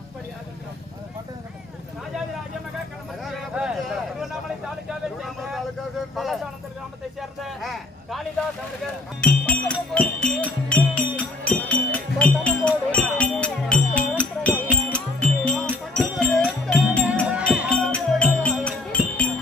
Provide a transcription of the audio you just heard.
திருவண்ணாமலை தாலுகாவை சேர்ந்த பல்லசானந்தர் கிராமத்தை சேர்ந்த காளிதாஸ் அவர்கள்.